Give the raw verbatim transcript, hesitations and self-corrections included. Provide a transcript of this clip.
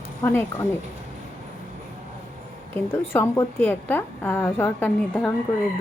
অনেক অনেক। কিন্তু সম্পত্তি একটা সরকার নির্ধারণ করে।